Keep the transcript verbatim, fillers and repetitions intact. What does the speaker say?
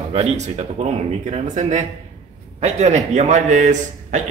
上がり、そういったところも見受けられませんね。はい、ではね、リア周りです。はい。